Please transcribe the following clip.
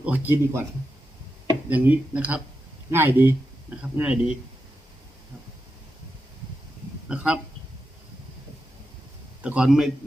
โอ้ยกินดีกว่า อย่างนี้นะครับ ง่ายดีนะครับ ง่ายดี นะครับ แต่ก่อนไม่